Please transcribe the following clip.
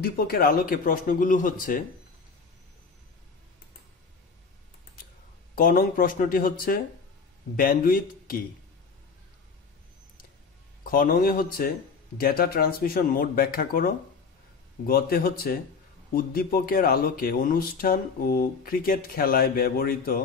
উদ্দীপকের আলোকে প্রশ্নগুলো হচ্ছে, ক নং প্রশ্নটি হচ্ছে ব্যান্ডউইথ কি, খ নংয়ে হচ্ছে data transmission mode ব্যাখ্যা করো, গতে হচ্ছে উদ্দীপকের আলোকে অনুষ্ঠান ও ক্রিকেট খেলায় ব্যবহৃত